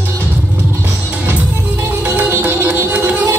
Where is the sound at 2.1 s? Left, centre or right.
Right.